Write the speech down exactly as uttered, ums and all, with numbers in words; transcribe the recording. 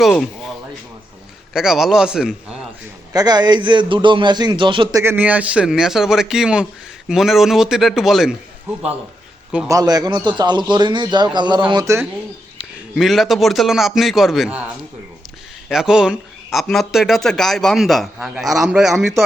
ওয়ালাইকুম আসসালাম। কাকা ভালো আছেন? হ্যাঁ, আছি ভালো। কাকা, এই যে দুটো মেশিন যশোর থেকে নিয়ে আসছেন, নিয়ে আসার পরে কি ম- মনের অনুভূতিটা একটু বলেন। খুব ভালো। খুব ভালো। এখনো তো চালু করিনি, যাই হোক আল্লাহর রহমতে। মিলটা তো পরিচালনা আপনিই করবেন। হ্যাঁ, আমি করবো। এখন আপনার তো এটা হচ্ছে গায়ে বান্ধা, হ্যাঁ, গায়ে। আর আমরা আমি তো।